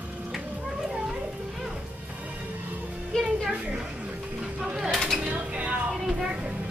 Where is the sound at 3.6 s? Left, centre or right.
Right.